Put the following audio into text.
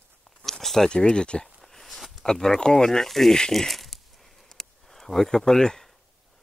Кстати, видите, отбракованные вишни. Выкопали.